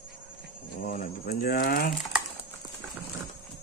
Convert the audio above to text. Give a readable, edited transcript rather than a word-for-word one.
Oh, nak pergi panjang.